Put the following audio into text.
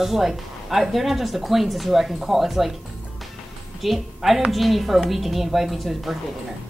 Like, they're not just acquaintances who I can call. It's like, I know Jamie for a week and he invited me to his birthday dinner.